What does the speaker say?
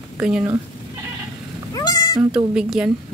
Ganyan, oh. Ang tubig yan.